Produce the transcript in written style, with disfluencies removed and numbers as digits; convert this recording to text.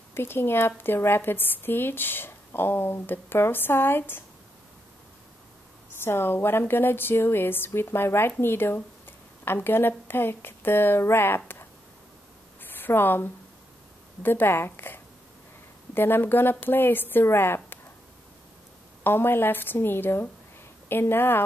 Picking up the wrapped stitch on the purl side. So what I'm gonna do is, with my right needle, I'm gonna pick the wrap from the back. Then I'm gonna place the wrap on my left needle, and now